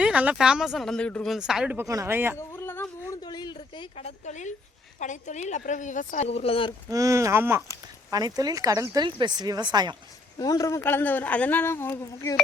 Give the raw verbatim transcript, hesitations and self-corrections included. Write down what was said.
நல்லா ஃபேமஸாக நடந்துக்கிட்டு இருக்கும் இந்த சாயல்குடி பக்கம் நிறையா. எங்கள் ஊரில் தான் மூணு தொழில் இருக்குது. கடற்தொழில், பனைத்தொழில், அப்புறம் விவசாயம். எங்கள் ஊரில் தான் இருக்கும். ம் ஆமாம், பனைத்தொழில், கடல் தொழில் ப்ளஸ் விவசாயம். மூன்றும் கலந்த ஒரு, அதனால உங்களுக்கு முக்கியம்.